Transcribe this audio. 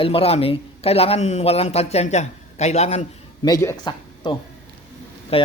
Marami, kailangan walang tansya, kailangan medyo eksakto. Kaya